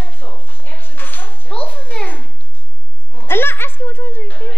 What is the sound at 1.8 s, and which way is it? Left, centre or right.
Babbling, left.